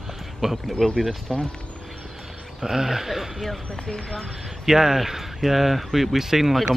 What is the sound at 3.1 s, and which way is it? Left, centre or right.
Speech, centre.